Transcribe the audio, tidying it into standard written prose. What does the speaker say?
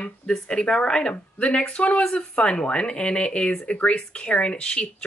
This Eddie Bauer item. The next one was a fun one, and it is a Grace Karen sheath.